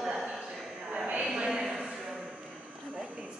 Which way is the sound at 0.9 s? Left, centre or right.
Right.